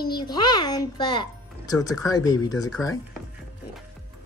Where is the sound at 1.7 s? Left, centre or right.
Centre.